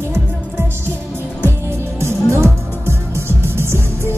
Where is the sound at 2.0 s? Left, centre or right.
Right.